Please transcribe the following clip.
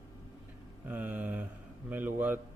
ไม่รู้ว่า